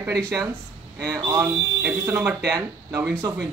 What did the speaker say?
Predictions on episode number 10, The Winds of Winter.